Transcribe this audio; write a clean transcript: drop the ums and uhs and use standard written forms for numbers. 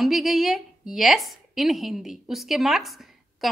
भी गई है, यस इन हिंदी, उसके मार्क्स।